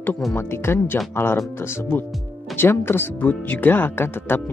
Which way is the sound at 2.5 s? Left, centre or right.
Left.